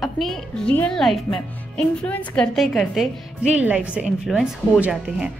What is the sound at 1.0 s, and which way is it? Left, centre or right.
A woman's voice, centre.